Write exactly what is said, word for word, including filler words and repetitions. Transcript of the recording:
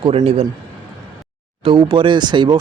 করে নেবেন। তো উপরে সেভ।